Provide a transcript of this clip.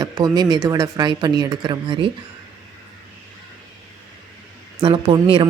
எப்போவுமே மெதுவடை ஃப்ரை பண்ணி எடுக்கிற மாதிரி நல்லா பொன்னிறமாக.